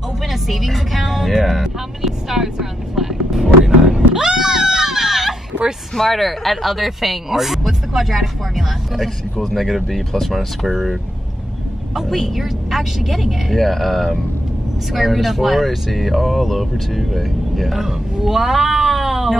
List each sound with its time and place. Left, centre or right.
0.3 s speech: centre
2.0 s speech: centre
3.6 s a sound: centre
5.9 s speech: centre